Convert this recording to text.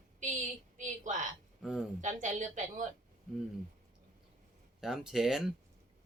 ปีกว่า เออ 300,000เหลือ8 งวด 300,000